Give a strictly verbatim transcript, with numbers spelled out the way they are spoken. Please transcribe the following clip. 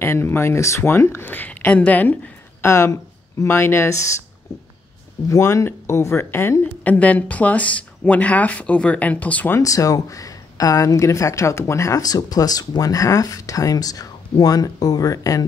N minus one, and then um, minus one over n, and then plus one half over n plus one. So uh, I'm going to factor out the one half, so plus one half times one over n.